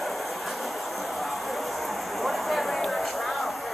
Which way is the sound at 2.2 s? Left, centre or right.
Centre.